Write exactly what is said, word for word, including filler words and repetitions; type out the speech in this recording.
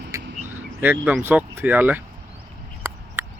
એકદમ શોખથી હાલે.